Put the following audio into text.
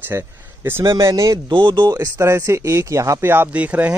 है। इसमें मैंने दो दो इस तरह से, एक यहाँ पे आप देख रहे हैं।